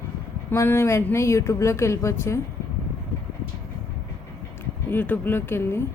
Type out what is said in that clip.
మనం వెంటనే యూట్యూబ్లోకి వెళ్ళిపోవచ్చు. యూట్యూబ్లోకి వెళ్ళి.